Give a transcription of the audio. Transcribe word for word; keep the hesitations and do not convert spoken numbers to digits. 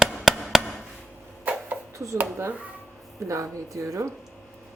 Tuzunu da ilave ediyorum.